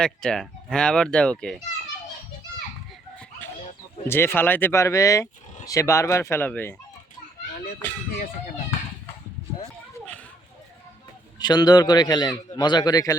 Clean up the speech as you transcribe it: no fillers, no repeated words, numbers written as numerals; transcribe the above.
একটা, হ্যাঁ, আবার দাও ওকে। যে ফালাইতে পারবে সে বারবার ফেলাবে। সুন্দর করে খেলেন, মজা করে খেলেন।